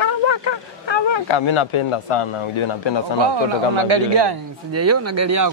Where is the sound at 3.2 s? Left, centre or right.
Right.